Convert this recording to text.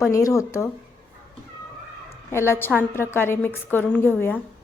पनीर होतं. याला छान प्रकारे मिक्स करून घेऊया.